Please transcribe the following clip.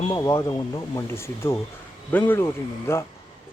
ತಮ್ಮ ವಾದವನ್ನು ಮಂಡಿಸಿದ್ದು, ಬೆಂಗಳೂರಿನಿಂದ.